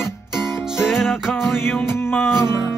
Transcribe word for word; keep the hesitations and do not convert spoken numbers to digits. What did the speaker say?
Said I call you mama.